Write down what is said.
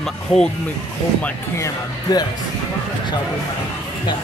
Hold my camera. This shall be my.